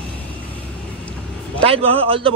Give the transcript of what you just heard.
Tight भयो अहिले त।